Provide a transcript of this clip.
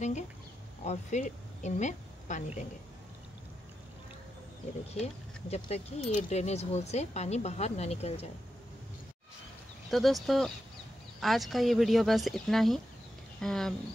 देंगे और फिर इनमें पानी देंगे। ये देखिए, जब तक कि ये ड्रेनेज होल से पानी बाहर ना निकल जाए। तो दोस्तों आज का ये वीडियो बस इतना ही।